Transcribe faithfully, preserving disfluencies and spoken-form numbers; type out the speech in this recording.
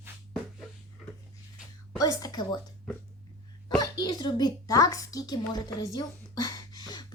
Ось таке от. Ну і зробіть так, скільки можете разів.